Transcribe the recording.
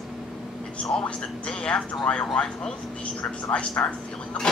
It's always the day after I arrive home from these trips that I start feeling the